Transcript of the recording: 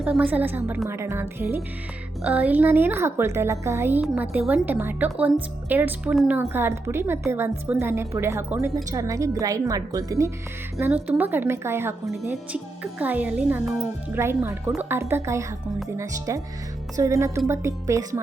ಮಸಾಲ ಸಾಂಬಾರು ಮಾಡೋಣ ಅಂತ ಹೇಳಿ ಇಲ್ಲಿ ನಾನೇನು ಹಾಕ್ಕೊಳ್ತಾ ಇಲ್ಲ. ಕಾಯಿ ಮತ್ತು ಒಂದು ಟೊಮ್ಯಾಟೊ, 2 ಸ್ಪೂನ್ ಖಾರದ ಪುಡಿ ಮತ್ತು 1 ಸ್ಪೂನ್ ಧನಿಯಾ ಪುಡಿ ಹಾಕ್ಕೊಂಡು ಇದನ್ನ ಚೆನ್ನಾಗಿ ಗ್ರೈಂಡ್ ಮಾಡ್ಕೊಳ್ತೀನಿ. ನಾನು ತುಂಬ ಕಡಿಮೆ ಕಾಯಿ ಹಾಕ್ಕೊಂಡಿದ್ದೀನಿ. ಚಿಕ್ಕ ಕಾಯಲ್ಲಿ ನಾನು ಗ್ರೈಂಡ್ ಮಾಡಿಕೊಂಡು ಅರ್ಧ ಕಾಯಿ ಹಾಕ್ಕೊಂಡಿದ್ದೀನಿ ಅಷ್ಟೇ. ಸೊ ಇದನ್ನು ತುಂಬ ತಿಕ್ ಪೇಸ್ಟ್.